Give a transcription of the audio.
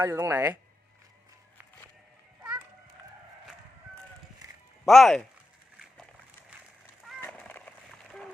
อยู่ตรงไหน ไป